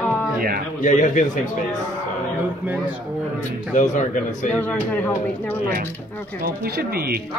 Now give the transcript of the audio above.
Yeah. Yeah, you have to be in the same space. So. Movements or Those aren't going to save you. Those aren't going to help me. Never mind. Okay. Well, we should be.